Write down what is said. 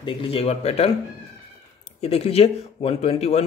देख लीजिए एक बार पैटर्न, ये देख लीजिए 121।